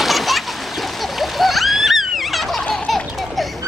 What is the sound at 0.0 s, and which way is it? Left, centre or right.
Splash, centre.